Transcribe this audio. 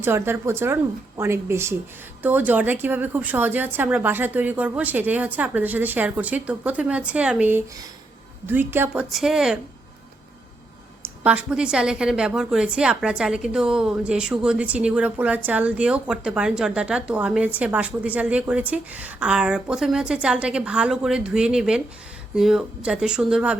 জর্দার প্রচলন অনেক বেশি। তো জর্দা কীভাবে খুব সহজে হচ্ছে আমরা বাসায় তৈরি করব সেটাই হচ্ছে আপনাদের সাথে শেয়ার করছি। তো প্রথমে হচ্ছে আমি 2 কাপ হচ্ছে বাসমতি চাল এখানে ব্যবহার করেছি। আপনারা চাইলে কিন্তু যে সুগন্ধি চিনিগুঁড়া পোলার চাল দিয়েও করতে পারেন জর্দাটা। তো আমি হচ্ছে বাসমতি চাল দিয়ে করেছি। আর প্রথমে হচ্ছে চালটাকে ভালো করে ধুয়ে নেবেন যাতে সুন্দরভাবে।